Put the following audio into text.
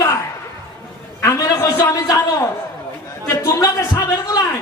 আমি কইছো আমি জানো যে তোমরা যে সাবের বলাই।